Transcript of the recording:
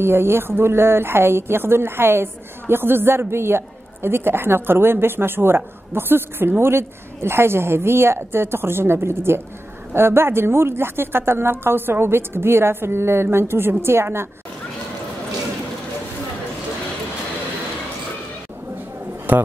ياخذوا الحايك، ياخذوا النحاس، ياخذوا الزربيه. هذيك إحنا القروان باش مشهورة، بخصوص في المولد الحاجة هذه تخرج لنا بالقدا. بعد المولد الحقيقة نلقاو صعوبات كبيرة في المنتوج نتاعنا.